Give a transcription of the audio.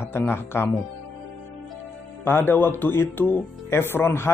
Tengah kamu. Pada waktu itu, Efron